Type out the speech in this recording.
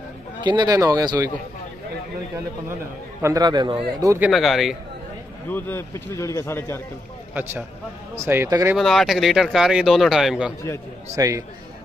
कितने दिन हो गए सुई को? 15 दिन। 15 दिन हो गए। दूध कितना खा रही है? दूध पिछली जोड़ी का 4.5 किलो। अच्छा, सही है। तकरीबन 8 एक लीटर खा रही है दोनों टाइम का। जी। सही है।